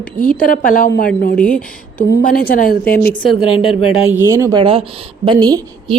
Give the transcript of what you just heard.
ಈ ಥರ ಪಲಾವ್ ಮಾಡಿ ನೋಡಿ, ತುಂಬಾ ಚೆನ್ನಾಗಿರುತ್ತೆ. ಮಿಕ್ಸರ್ ಗ್ರೈಂಡರ್ ಬೇಡ, ಏನು ಬೇಡ. ಬನ್ನಿ ಈ.